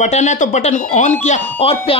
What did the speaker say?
Button है तो button को ऑन किया और।